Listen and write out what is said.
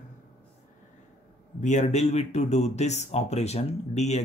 We are deal with to do this operation.